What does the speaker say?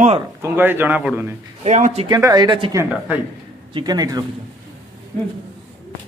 ତୁମକୁ ଆଜି ଜଣା ପଡୁନି। ଏ ଆମ ଚିକେନଟା, ଏଇଟା ଚିକେନଟା, ହେଇ ଚିକେନ ଏଇଠି ରଖିଛ।